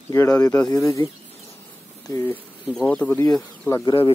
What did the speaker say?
گیڑا دتا سی ایہدے جی، تے بہت ودھیا لگ رہیا۔